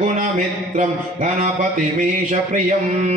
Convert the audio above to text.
గుణమిత్రం గణపతిమీశ ప్రియం.